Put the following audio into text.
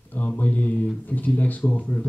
मैले 50 ल्याक्सको अफर।